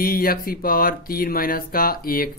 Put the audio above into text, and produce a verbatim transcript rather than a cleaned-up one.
X की power तीन minus का एक।